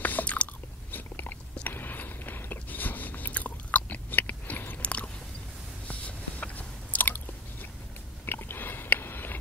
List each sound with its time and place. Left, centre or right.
0.0 s chewing: left
0.9 s biting: left
4.8 s chewing: left
5.9 s biting: left
8.3 s biting: left